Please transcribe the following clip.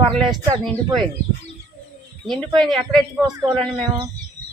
వరలేస్తే అది నిండిపోయింది. ఎక్కడ ఎత్తిపోసుకోవాలని మేము?